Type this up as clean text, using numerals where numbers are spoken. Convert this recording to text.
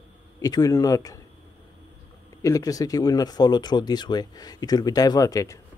It will not, electricity will not follow through this way, it will be diverted.